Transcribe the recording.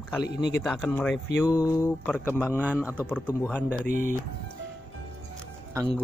Kali ini kita akan mereview perkembangan atau pertumbuhan dari anggur.